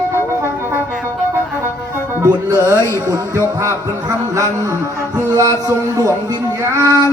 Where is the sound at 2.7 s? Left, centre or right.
Left.